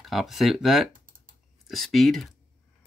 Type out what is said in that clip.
Compensate with that, the speed.